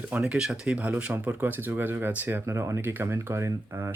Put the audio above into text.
অনেকের সাথেই ভালো সম্পর্ক আছে, যোগাযোগ আছে, আপনারা অনেকেই কমেন্ট করেন।